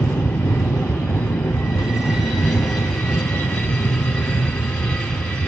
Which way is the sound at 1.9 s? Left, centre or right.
Centre.